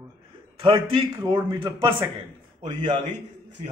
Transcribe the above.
30 crore metre पर second, और ये आ गई।